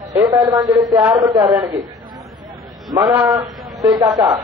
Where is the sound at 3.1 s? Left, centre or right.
Centre.